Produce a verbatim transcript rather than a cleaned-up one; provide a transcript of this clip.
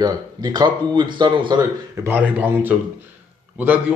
Di capu extano sare bare bounce. Guda.